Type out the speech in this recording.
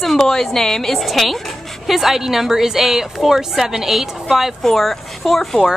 Boy's name is Tank. His ID number is A4785444.